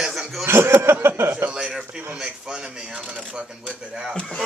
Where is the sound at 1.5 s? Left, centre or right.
Centre.